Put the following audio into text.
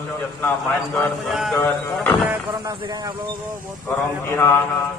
जितना मानकर सुनकर करम डांस दिखाएंगे आप लोगों को। करम तिहा।